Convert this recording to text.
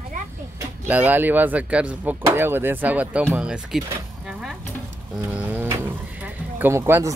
La Dali va a sacar su poco de agua, de esa agua toman esquite. Ajá. ¿Cómo cuántos?